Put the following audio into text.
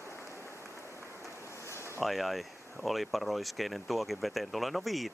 Ai ai, olipa roiskeinen tuokin veteen tulee. No.